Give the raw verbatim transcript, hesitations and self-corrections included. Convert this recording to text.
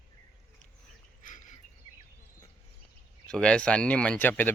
So guys, అన్నీ మంచిగా పెద్ద.